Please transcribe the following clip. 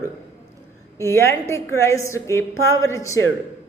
ఈ anti క్రైస్ట్కి power ఇచ్చాడు.